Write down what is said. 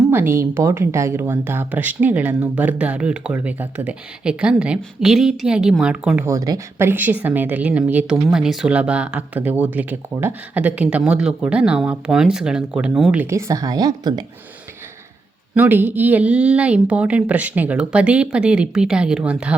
ತುಂಬಾ ಇಂಪಾರ್ಟೆಂಟ್ ಆಗಿರುವಂತಹ ಪ್ರಶ್ನೆಗಳನ್ನು ಬರ್ದಾರು ಇಟ್ಕೊಳ್ಬೇಕಾಗ್ತದೆ. ಯಾಕಂದರೆ ಈ ರೀತಿಯಾಗಿ ಮಾಡ್ಕೊಂಡು ಹೋದರೆ ಪರೀಕ್ಷೆ ಸಮಯದಲ್ಲಿ ನಮಗೆ ತುಂಬಾ ಸುಲಭ ಆಗ್ತದೆ ಓದಲಿಕ್ಕೆ ಕೂಡ. ಅದಕ್ಕಿಂತ ಮೊದಲು ಕೂಡ ನಾವು ಆ ಪಾಯಿಂಟ್ಸ್ಗಳನ್ನು ಕೂಡ ನೋಡಲಿಕ್ಕೆ ಸಹಾಯ ಆಗ್ತದೆ. ನೋಡಿ, ಈ ಎಲ್ಲ ಇಂಪಾರ್ಟೆಂಟ್ ಪ್ರಶ್ನೆಗಳು ಪದೇ ಪದೇ ರಿಪೀಟ್ ಆಗಿರುವಂತಹ.